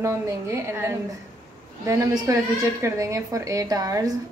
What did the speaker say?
Down देंगे and then हम इसको रेफ्रिजरेट कर देंगे फॉर 8 आवर्स।